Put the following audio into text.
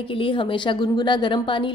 के लिए हमेशा गुनगुना गर्म पानी।